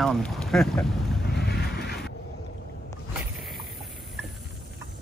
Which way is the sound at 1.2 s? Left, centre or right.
Left.